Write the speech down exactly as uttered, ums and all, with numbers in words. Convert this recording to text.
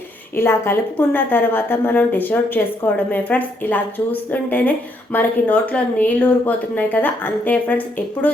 ఇలా కలుపుకున్న తర్వాత మనం డిష్ అవుట్ చేసుకోవడమే ఫ్రెండ్స్. ఇలా చూస్తుంటేనే మనకి నోట్లో నీళ్ళు ఊరిపోతున్నాయి కదా, అంతే ఫ్రెండ్స్. ఎప్పుడు.